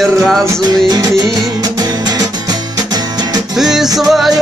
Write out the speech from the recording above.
Разными. Ты свое.